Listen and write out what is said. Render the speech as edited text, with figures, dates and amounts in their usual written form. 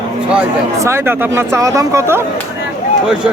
6 দাঁত। আপনার চাওয়া দাম কত?